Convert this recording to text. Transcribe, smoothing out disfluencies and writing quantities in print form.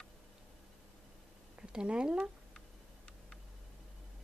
Catenella.